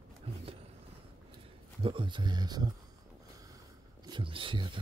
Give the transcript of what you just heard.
이 의자에서 좀 쉬어도.